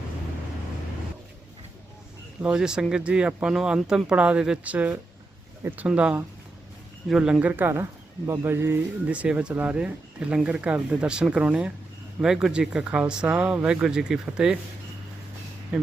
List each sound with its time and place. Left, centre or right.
2.4 s speech: centre; by 8.8 s right
9.0 s speech: centre
15.7 s speech: centre